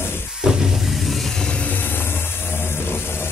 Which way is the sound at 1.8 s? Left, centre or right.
Left.